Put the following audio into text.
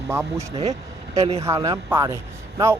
Marmoush နဲ့ Erling Haaland ပါတယ်။နောက်